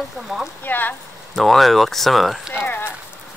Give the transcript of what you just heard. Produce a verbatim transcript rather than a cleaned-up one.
The mom? Yeah. No wonder they look similar. Sarah.